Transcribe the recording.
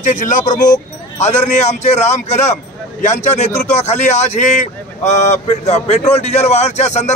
जिल्हा प्रमुख आदरणीय आमचे राम कदम यांच्या नेतृत्वाखाली आज ही पेट्रोल डिझेल वाढच्या संदर्भात.